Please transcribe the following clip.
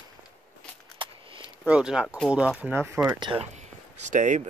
Road's not cooled off enough for it to stay, but.